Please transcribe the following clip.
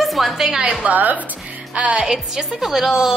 This one thing I loved. It's just like a little